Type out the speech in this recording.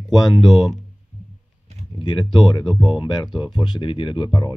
Quando il direttore, dopo Umberto forse devi dire due parole.